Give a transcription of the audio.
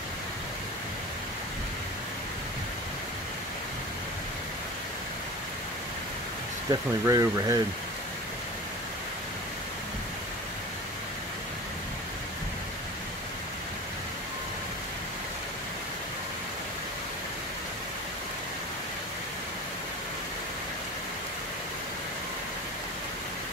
It's definitely right overhead.